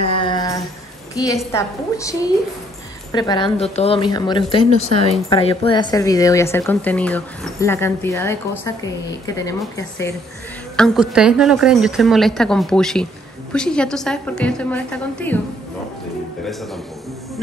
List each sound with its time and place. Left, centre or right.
0.0 s a sound: centre
1.1 s a woman's voice: centre
10.8 s a woman's voice: centre